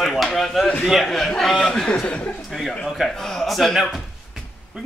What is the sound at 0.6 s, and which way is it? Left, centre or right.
Speech, left.